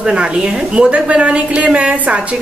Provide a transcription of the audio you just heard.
बना लिए हैं। मोदक बनाने के लिए मैं सांचे।